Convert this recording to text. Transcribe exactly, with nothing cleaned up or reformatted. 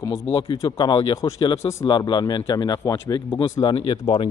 Uzblog YouTube kanaliga xush kelibsiz. Sizlar bilan men Kamina Quvonchbek. Bugun sizlarning e'tiboringizga.